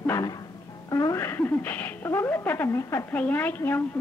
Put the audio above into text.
បានហើយ។ អូអូតែប៉ុណ្ណេះផុតភ័យហើយខ្ញុំ។